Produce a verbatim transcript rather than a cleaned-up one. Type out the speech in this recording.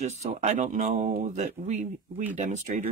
So I don't know that we, we demonstrators.